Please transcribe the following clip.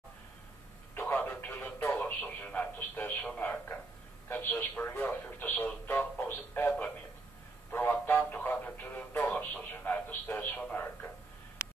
$200 trillion of the United States of America. 10 cents per year, 50,000 tons of the ebonite per 1 ton, $200 trillion of the United States of America.